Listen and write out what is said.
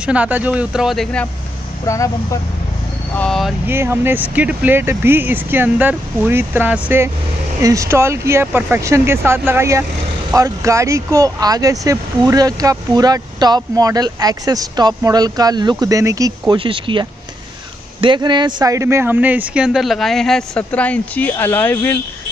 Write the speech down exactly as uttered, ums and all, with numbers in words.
आता है जो ये उतरा हुआ देख रहे हैं आप, पुराना बम्पर। और ये हमने स्किड प्लेट भी इसके अंदर पूरी तरह से इंस्टॉल किया है, परफेक्शन के साथ लगाई है। और गाड़ी को आगे से पूरा का पूरा top model, X S top model का लुक देने की कोशिश की है। देख रहे हैं साइड में हमने इसके अंदर लगाए हैं सत्रह इंची अलॉय व्हील।